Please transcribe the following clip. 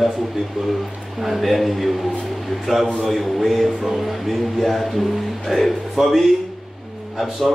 Wonderful people, and then you travel all your way from Namibia to. For me, I'm sorry.